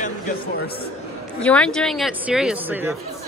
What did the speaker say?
Get worse. You aren't doing it seriously though.